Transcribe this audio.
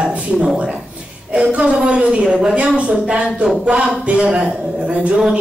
finora. Cosa voglio dire? Guardiamo soltanto qua per ragioni.